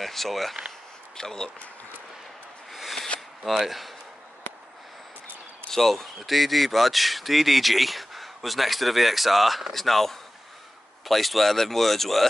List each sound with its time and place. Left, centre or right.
0.0 s speech: centre
1.1 s speech: centre
2.7 s a sound: centre
3.5 s speech: centre
5.7 s speech: centre